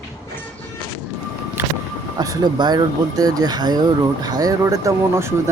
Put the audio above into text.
আসলে by road বলতে যে হাইওয়ে রোড, highway রোডে তেমন অসুবিধা।